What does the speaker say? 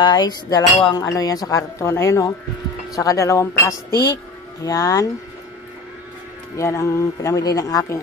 Guys, dalawang ano yan sa karton. Ayun oh. Saka dalawang plastic. Ayan. Yan ang pinamili ng aking